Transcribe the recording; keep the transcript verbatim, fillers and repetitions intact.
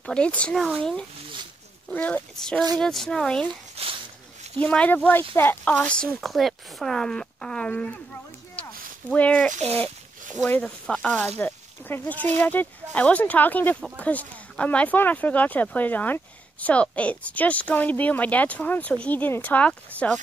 But it's snowing. Really, it's really good snowing. You might have liked that awesome clip from um where it where the uh the Christmas tree erupted. I wasn't talking before because on my phone I forgot to put it on. So it's just going to be on my dad's phone, so he didn't talk. So.